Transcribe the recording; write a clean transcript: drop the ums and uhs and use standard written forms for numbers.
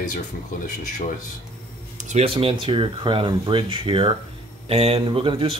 Laser from Clinician's Choice. So we have some anterior crown and bridge here, and we're going to do some